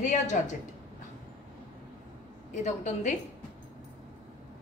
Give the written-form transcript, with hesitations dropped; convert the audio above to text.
Riya georgette ఇది ఒకటి ఉంది.